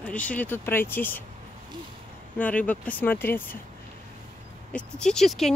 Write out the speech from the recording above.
Решили тут пройтись, на рыбок посмотреться. Эстетически они.